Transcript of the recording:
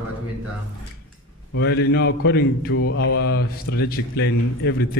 What went down? Well, according to our strategic plan, everything.